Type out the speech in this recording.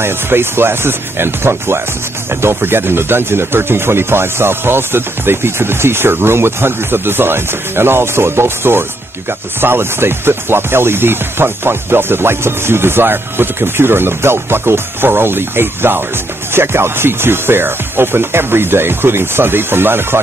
Space glasses and punk glasses. And don't forget, in the dungeon at 1325 South Halsted, they feature the t-shirt room with hundreds of designs. And also at both stores, you've got the solid-state flip-flop LED punk funk belt that lights up as you desire with the computer and the belt buckle for only $8. Check out Chichu Fair. Open every day, including Sunday from 9 o'clock.